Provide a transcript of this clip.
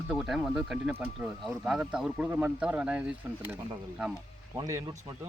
ஒரு டைம் வந்து கண்டினியூ பண்ணுறாரு. அவர் பார்க்கறது, அவர் கொடுக்குற மருந்து தவிர வேணா யூஸ் பண்ணுறது. பண்ணுறதில்ல. ஆமாம். ஒன்லி என்ரூட்ஸ் மட்டும்.